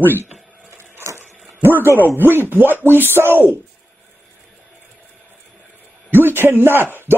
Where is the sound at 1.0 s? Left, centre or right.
Right.